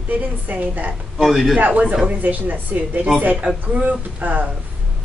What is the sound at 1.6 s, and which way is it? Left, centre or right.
A woman's voice, right.